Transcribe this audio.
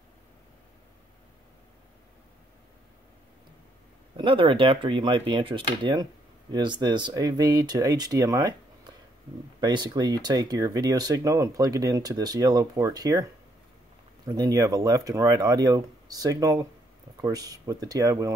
Another adapter you might be interested in is this AV to HDMI. Basically, you take your video signal and plug it into this yellow port here, and then you have a left and right audio signal. Of course, with the TI we only